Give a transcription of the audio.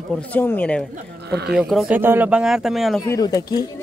Porción, mire, porque yo creo que estos los van a dar también a los virus de aquí.